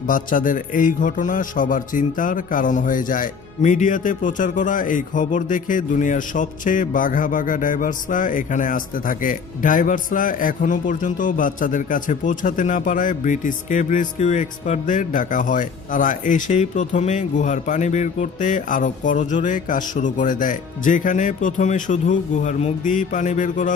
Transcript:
বাচ্চাদের এই ঘটনা সবার চিন্তার কারণ হয়ে যায়। মিডিয়াতে প্রচার করা এই খবর দেখে দুনিয়ার সবচেয়ে বাঘা বাঘা ডাইভার্সরা এখানে আসতে থাকে। ডাইভার্সরা এখনো পর্যন্ত বাচ্চাদের কাছে পৌঁছাতে না পারায় British cave rescue এক্সপার্টদের ডাকা হয়। তারা এসেই প্রথমে গুহার পানি বের করতে আরো করজোরে কাজ শুরু করে দেয়। যেখানে প্রথমে শুধু গুহার মুখ দিয়েই পানি বের করা।